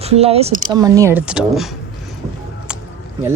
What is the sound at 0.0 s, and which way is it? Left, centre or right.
Speech, right.